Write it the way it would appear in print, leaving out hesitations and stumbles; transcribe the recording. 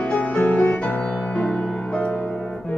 (no speech)